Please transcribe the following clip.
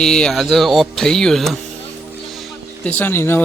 એ આજે ઓફ થઈ ગયો છે તે છે ને એને.